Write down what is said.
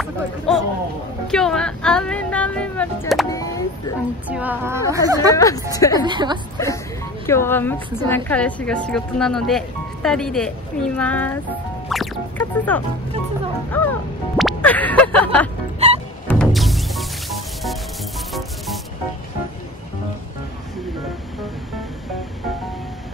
お、今日はアーメンラーメン丸ちゃんです。こんにちは。はじめまして。今日は無口な彼氏が仕事なので2人で見ます。勝つぞ勝つぞ。